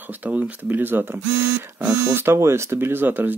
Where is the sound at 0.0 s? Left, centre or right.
Right.